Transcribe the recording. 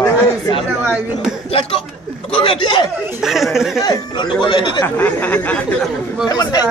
Laaj ko, du ko weddi, loolu du ko weddi de. Man.